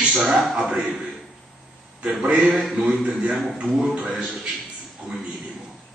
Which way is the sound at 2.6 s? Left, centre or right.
Centre.